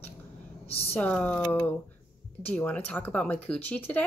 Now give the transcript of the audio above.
So, do you want to talk about my coochie today?